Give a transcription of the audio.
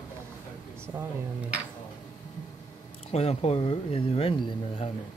Så har vi en Holder han på i det uendelige med det her nå?